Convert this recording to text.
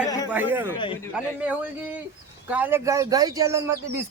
અને મેહુલજી કાલે ગઈ ચેલેન્જમાં.